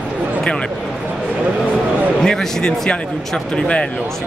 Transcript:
che non è poco. Nel residenziale di un certo livello si